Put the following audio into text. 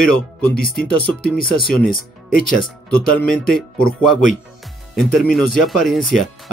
Pero con distintas optimizaciones hechas totalmente por Huawei. En términos de apariencia,